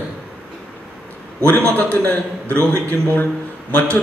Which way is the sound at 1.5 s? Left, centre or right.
Left.